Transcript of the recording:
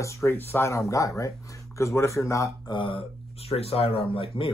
Straight sidearm guy, right? Because what if you're not straight sidearm like me?